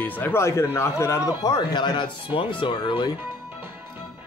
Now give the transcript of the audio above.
I probably could have knocked that out of the park had I not swung so early.